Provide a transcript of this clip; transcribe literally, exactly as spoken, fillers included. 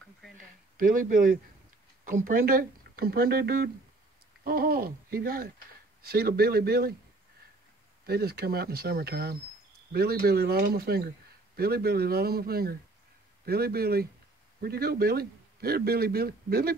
Comprende. Billy, Billy. Comprende? Comprende, dude? Oh, he got it. See the Billy, Billy? They just come out in the summertime. Billy, Billy, light on my finger. Billy, Billy, light on my finger. Billy, Billy. Where'd you go, Billy? There, Billy, Billy. Billy.